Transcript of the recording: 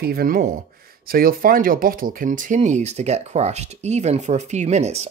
Even more. So you'll find your bottle continues to get crushed even for a few minutes.